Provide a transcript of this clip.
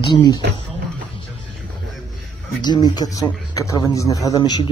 10 000، 10 499. هذا ماشي.